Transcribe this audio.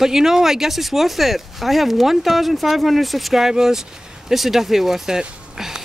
But you know, I guess it's worth it. I have 1,500 subscribers. This is definitely worth it.